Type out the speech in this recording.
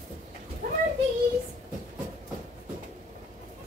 Come on, piggies.